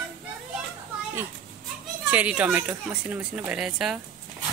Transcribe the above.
Cherry tomato मसिनो मसिनो भइरहेछ।